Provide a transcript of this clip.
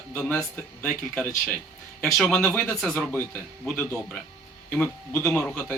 Донести декілька речей. Якщо в мене вийде це зробити, буде добре. І ми будемо рухати.